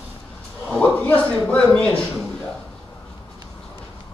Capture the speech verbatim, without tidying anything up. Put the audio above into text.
А вот если b меньше нуля,